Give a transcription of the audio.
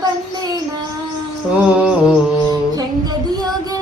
ಬಂದೇನ. ಓ. ಹೆಂಗದಿಯೋ.